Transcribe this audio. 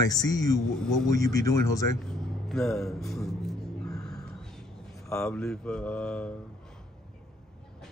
I see you, what will you be doing, Jose? No. Probably for.